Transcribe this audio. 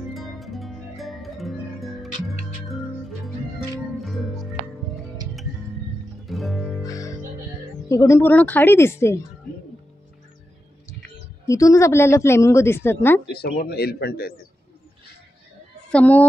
इकडून पूर्ण खाडी दिसते. इथूनच आपल्याला फ्लेमिंगो दिसतात ना? ते समोर ना एलिफंट आहे ते. समोर.